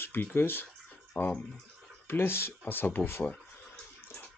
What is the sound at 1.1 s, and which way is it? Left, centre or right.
Speech, left.